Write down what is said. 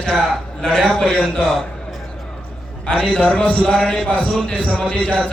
लढ्यापर्यंत आणि धर्म सुधारणेपासून ते समतेच्या.